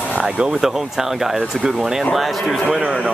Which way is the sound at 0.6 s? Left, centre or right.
Centre.